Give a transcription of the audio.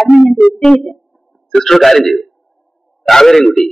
ഞാൻ ചോദിച്ചിട്ടേ ഇല്ല. സിസ്റ്റർ കാര്യം ചെയ്തു, കാവേരിയും കുട്ടി.